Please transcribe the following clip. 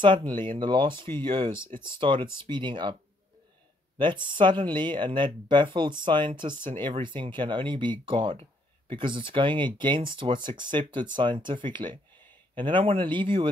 Suddenly, in the last few years, it started speeding up. That suddenly and that baffled scientists and everything can only be God, because it's going against what's accepted scientifically. And then I want to leave you with